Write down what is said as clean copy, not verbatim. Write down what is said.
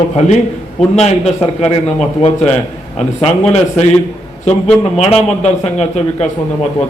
खाली पुन्हा एकदा सरकार येणं महत्त्वाचं आहे आणि सांगोल्यासहित संपूर्ण माढा मतदारसंघाचा विकास होणं महत्त्वाचं.